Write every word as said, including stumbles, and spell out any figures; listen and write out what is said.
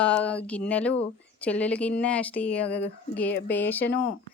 గిన్నెలు, చిల్లులు గిన్నె, స్టీ బేషను.